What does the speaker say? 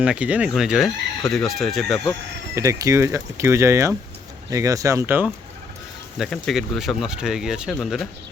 না কি জানি ঘূর্ণিঝড়ে ক্ষতিগ্রস্ত হয়েছে ব্যাপক। এটা কিউজাই আম, এই গাছে আমটাও দেখেন প্যাকেটগুলো সব নষ্ট হয়ে গিয়েছে বন্ধুরা।